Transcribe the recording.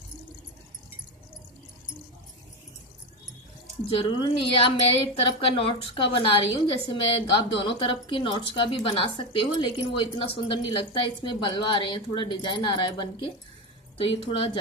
जरूरी नहीं है, आप मैं एक तरफ का नोट्स का बना रही हूँ, जैसे मैं आप दोनों तरफ के नोट्स का भी बना सकते हो, लेकिन वो इतना सुंदर नहीं लगता। इसमें बल्ब आ रहे हैं, थोड़ा डिजाइन आ रहा है बनके, तो ये थोड़ा।